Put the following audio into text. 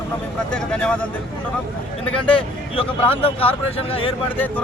మేము ప్రత్యేక ధన్యవాదాలు తెలుపుకుంటున్నాం. ఎందుకంటే ఈ యొక్క ప్రాంతం కార్పొరేషన్గా ఏర్పడితే.